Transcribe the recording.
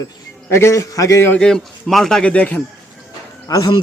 আগে আগে আগে মালটাকে দেখেন। আলহামদুলিল্লাহ।